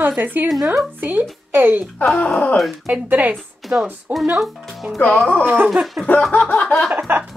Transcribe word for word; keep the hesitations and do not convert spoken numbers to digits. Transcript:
Decir, ¿no? ¿Sí? Ey. Ay. En tres, dos, uno. En ¡Go!